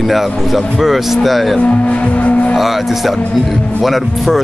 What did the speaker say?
Who's a versatile artist, one of the first.